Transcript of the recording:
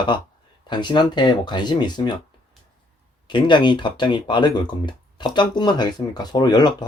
당신한테 뭐 관심이 있으면 굉장히 답장이 빠르게 올 겁니다. 답장뿐만 하겠습니까? 서로 연락도.